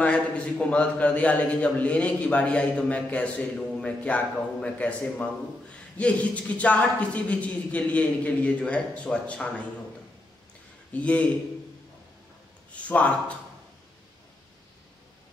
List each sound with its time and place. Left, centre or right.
0.0 s a man's voice: centre
10.9 s a man's voice: centre
12.7 s a sound: centre